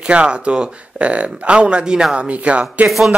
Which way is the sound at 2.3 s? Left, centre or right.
Right.